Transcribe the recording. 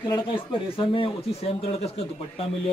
Colour का इस पर रेशम है, उसी सेम कलर का इसका दुपट्टा मिलेगा।